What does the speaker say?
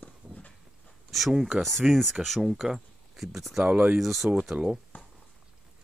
Šunka, svinjska šunka, ki predstavlja Jezusovo telo.